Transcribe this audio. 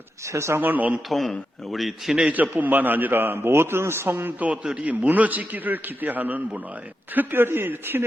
세상은 온통 우리 teenager뿐만 아니라 모든 성도들이 무너지기를 기대하는 문화예요. 특별히.